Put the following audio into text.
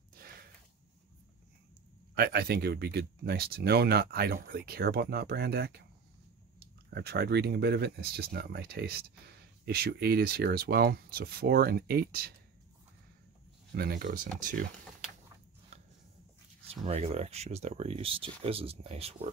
I think it would be good, nice to know. I don't really care about Not Brandak. I've tried reading a bit of it, and it's just not my taste. Issue 8 is here as well. So 4 and 8. And then it goes into some regular extras that we're used to. This is nice work.